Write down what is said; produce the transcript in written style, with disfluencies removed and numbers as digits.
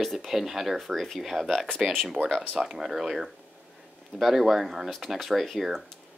Here's the pin header for if you have that expansion board I was talking about earlier. The battery wiring harness connects right here.